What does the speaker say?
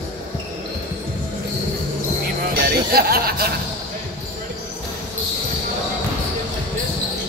Getty.